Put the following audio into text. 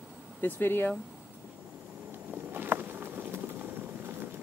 This video.